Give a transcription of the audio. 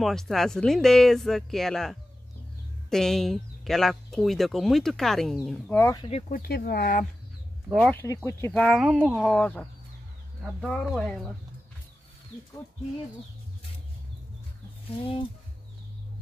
Mostrar as lindezas que ela tem, que ela cuida com muito carinho. Gosto de cultivar, amo rosa, adoro elas. E cultivo assim.